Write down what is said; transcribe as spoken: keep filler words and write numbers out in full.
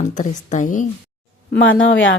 అంతరిస్తాయి. మనోవ్యా.